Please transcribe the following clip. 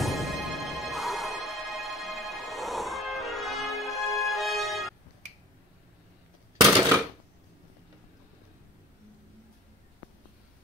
(no speech)